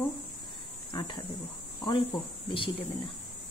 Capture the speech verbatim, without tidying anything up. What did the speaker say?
আঠা দেব, অল্প, বেশি দেবে না।